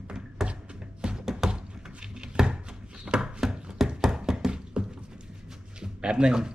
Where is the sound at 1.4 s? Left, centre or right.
Right.